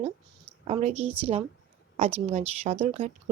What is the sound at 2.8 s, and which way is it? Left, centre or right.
Speech, right.